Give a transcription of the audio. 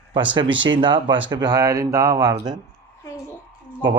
Başka bir şeyin daha, başka bir hayalin daha vardı. Hangi? Baba.